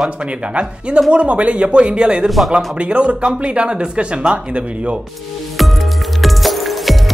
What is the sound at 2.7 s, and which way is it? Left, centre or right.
Speech, right.